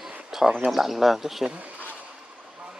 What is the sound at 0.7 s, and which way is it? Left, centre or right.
Speech, centre.